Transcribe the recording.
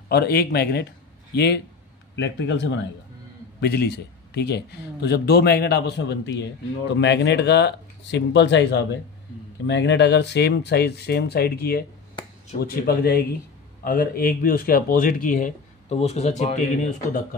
और एक मैग्नेट ये इलेक्ट्रिकल से बनाएगा, बिजली से, ठीक है। तो जब दो मैग्नेट आपस में बनती है तो मैग्नेट का सिंपल सा हिसाब है कि मैग्नेट अगर same size same side की है वो चिपक जाएगी, अगर एक भी उसके अपोजिट की है तो वो उसके साथ चिपकेगी नहीं, उसको धक्का।